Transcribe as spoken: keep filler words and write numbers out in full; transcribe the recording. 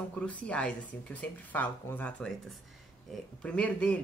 Cruciais, assim, o que eu sempre falo com os atletas. É, o primeiro deles.